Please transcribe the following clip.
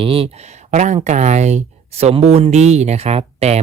ร่างกายสมบูรณ์ดีนะครับ แต่